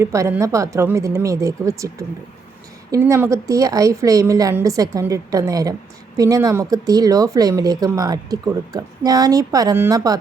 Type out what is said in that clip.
പരന്ന പാത്രവും ഇതിന്റെ മീതേക്ക് വെച്ചിട്ടുണ്ട്. ഇനി നമുക്ക് തീ ഹൈ ഫ്ലെയിമിൽ 2 സെക്കൻഡ് ഇട്ട നേരം പിന്നെ നമുക്ക് തീ ലോ ഫ്ലെയിമിലേക്ക് മാറ്റി കൊടുക്കാം. ഞാൻ ഈ പരന്ന